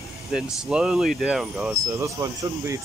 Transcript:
then slowly down, guys. So this one shouldn't be